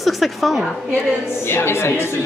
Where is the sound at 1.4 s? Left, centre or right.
Left.